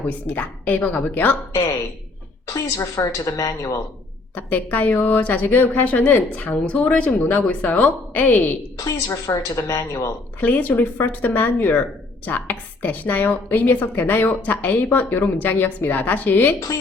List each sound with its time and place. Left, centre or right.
0.0 s speech: left
2.5 s a woman's voice: left
4.4 s speech: left
8.8 s a woman's voice: left
10.4 s speech: left